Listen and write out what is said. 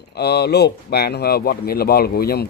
លោកបាទនោះវត្តមានរបស់លោកគ្រូខ្ញុំ។